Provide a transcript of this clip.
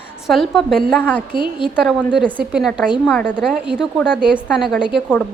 ಸ್ವಲ್ಪ ಬೆಲ್ಲ ಹಾಕಿ ಈ ಥರ ಒಂದು ರೆಸಿಪಿನ ಟ್ರೈ ಮಾಡಿದ್ರೆ ಇದು ಕೂಡ ದೇವಸ್ಥಾನಗಳಿಗೆ ಕೊಡ್ಬೋದು.